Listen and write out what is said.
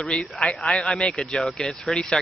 I make a joke, and it's pretty